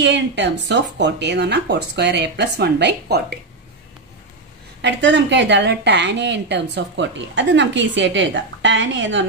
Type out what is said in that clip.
In terms of cot A എന്ന് പറഞ്ഞാൽ cot square A plus 1 by cot A. അടുത്തത് നമുക്ക് എഴുതാനുള്ളത് tan A in terms of cot A. അത് നമുക്ക് easy ആയിട്ട് എഴുതാം. ടാൻ എ എന്ന് പറഞ്ഞാൽ